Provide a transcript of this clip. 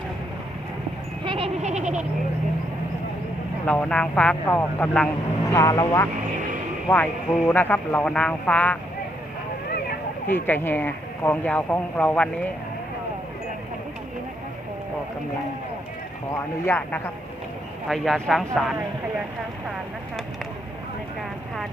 เหล่านางฟ้าก็กำลังคารวะ ไหว้ครูนะครับ เหล่านางฟ้า ที่จะแห่กองยาวของเราวันนี้ ก็กำลัง ขออนุญาตนะครับ พญาช้างสาร พญาช้างสารนะคะ ในการพา